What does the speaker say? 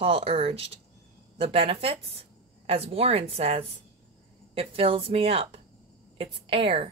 Paul urged. The benefits? As Warren says, it fills me up. It's air.